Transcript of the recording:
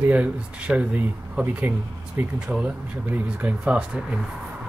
Video is to show the HobbyKing speed controller, which I believe is going faster in